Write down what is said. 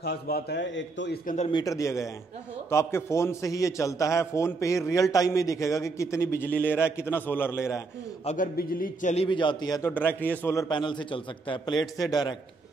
खास बात है, एक तो इसके अंदर मीटर दिए गए हैं, तो आपके फ़ोन से ही ये चलता है, फ़ोन पे ही रियल टाइम में दिखेगा कि कितनी बिजली ले रहा है, कितना सोलर ले रहा है। अगर बिजली चली भी जाती है तो डायरेक्ट ये सोलर पैनल से चल सकता है, प्लेट से डायरेक्ट।